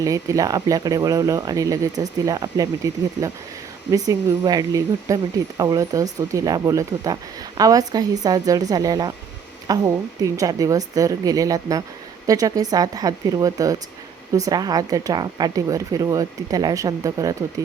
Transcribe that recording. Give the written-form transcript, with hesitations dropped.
तिला आपल्याकडे वळवलं आणि लगेचच तिला आपल्या मिठीत घेतलं. Missing you badly. घट्ट मिठीत आवळतच तो तिला बोलत होता. आवाज काहीसा जड झालेला. अहो, 3-4 दिवस तर गेलेलात ना? त्याच्या केसात हात फिरवतच दुसरा हात त्याच्या पाठीवर फिरवत ती त्याला शांत करत होती.